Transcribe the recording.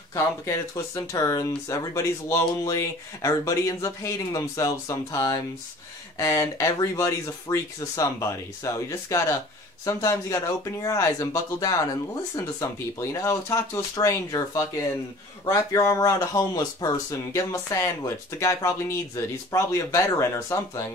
Complicated twists and turns, everybody's lonely, everybody ends up hating themselves sometimes, and everybody's a freak to somebody. So you just gotta, sometimes you gotta open your eyes and buckle down and listen to some people, you know? Talk to a stranger, fucking wrap your arm around a homeless person, give him a sandwich. The guy probably needs it. He's probably a veteran or something.